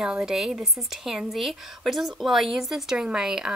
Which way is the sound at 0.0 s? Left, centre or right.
Centre.